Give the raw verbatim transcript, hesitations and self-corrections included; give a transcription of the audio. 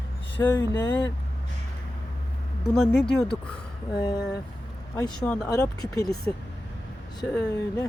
Şöyle buna ne diyorduk? Ee, ay şu anda Arap küpelisi. Şöyle.